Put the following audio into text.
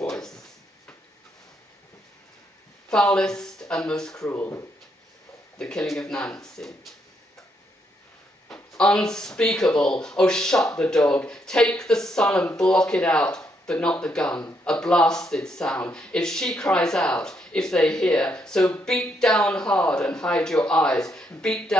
Voice. Foulest and most cruel, the killing of Nancy. Unspeakable, oh shut the dog, take the sun and block it out, but not the gun, a blasted sound. If she cries out, if they hear, so beat down hard and hide your eyes, beat down.